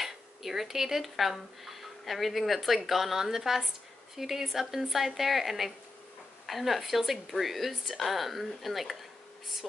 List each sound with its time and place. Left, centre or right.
0.0 s speech: centre